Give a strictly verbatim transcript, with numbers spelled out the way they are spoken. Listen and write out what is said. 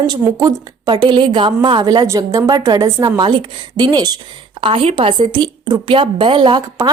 મુકુંદ પટેલે ગામમાં આવેલા જગદંબા ટ્રેડર્સના માલિક દિનેશ આહિર પાસેથી રૂપિયા બે લાખ પાંચ.